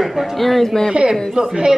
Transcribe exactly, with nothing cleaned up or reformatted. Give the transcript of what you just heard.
Aaron's mad because